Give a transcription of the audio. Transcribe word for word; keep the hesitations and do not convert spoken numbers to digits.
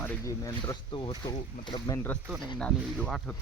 મારે જે મેન રસ્તો હતો, મતલબ મેન રસ્તો નહીં, નાની એવી વાટ હતી.